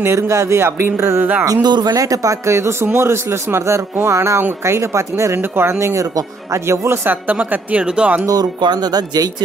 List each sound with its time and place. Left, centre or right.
0.0 s a man's voice: right
1.6 s speech: right
2.0 s a man's voice: right
7.1 s speech: right
8.3 s speech: right